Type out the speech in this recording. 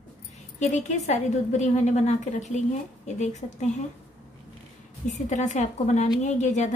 ये देखिए सारी दूधबरी मैंने बना के रख ली है, ये देख सकते हैं। इसी तरह से आपको बनानी है। ये ज़्यादा